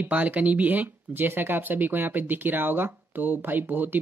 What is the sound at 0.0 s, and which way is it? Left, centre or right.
Speech, right.